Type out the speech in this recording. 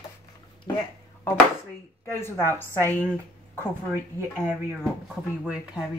Yeah, obviously goes without saying, cover your area up, cover your work area.